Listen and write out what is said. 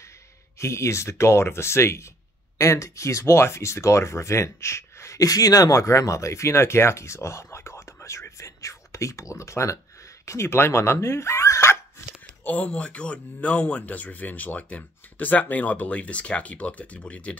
He is the god of the sea, and his wife is the god of revenge. If you know my grandmother, if you know Kalkis, oh my god, the most revengeful people on the planet. Can you blame my nunu? Oh my god, no one does revenge like them. Does that mean I believe this Kalki bloke that did what he did?